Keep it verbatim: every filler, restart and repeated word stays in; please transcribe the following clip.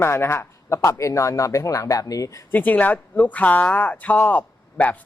มานะฮะแล้วปรับเอนนอนนอนไปข้างหลังแบบนี้ จริง ๆ แล้วลูกค้าชอบแบบ